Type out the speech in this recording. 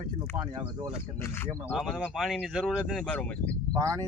પાણી આવે જો ઓલા ખેતરમાં. આમાં તમારે પાણીની જરૂર જ નથી બારો માસ. પાણી.